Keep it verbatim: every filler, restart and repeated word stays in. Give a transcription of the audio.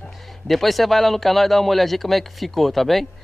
Depois você vai lá no canal e dá uma olhadinha como é que ficou, tá bem?